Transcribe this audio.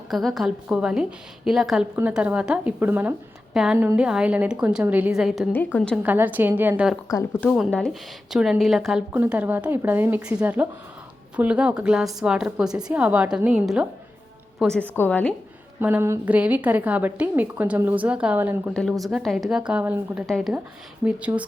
చక్కగా కలుపుకోవాలి. ఇలా కలుపుకున్న తర్వాత ఇప్పుడు మనం ప్యాన్ నుండి ఆయిల్ అనేది కొంచెం రిలీజ్ అవుతుంది. కొంచెం కలర్ చేంజ్ అయ్యేంత వరకు కలుపుతూ ఉండాలి. చూడండి, ఇలా కలుపుకున్న తర్వాత ఇప్పుడు అదే మిక్సీ జార్లో ఫుల్గా ఒక గ్లాస్ వాటర్ పోసేసి ఆ వాటర్ని ఇందులో పోసేసుకోవాలి. మనం గ్రేవీ కర్రీ కాబట్టి మీకు కొంచెం లూజ్గా కావాలనుకుంటే లూజ్గా, టైట్గా కావాలనుకుంటే టైట్గా మీరు చూసి.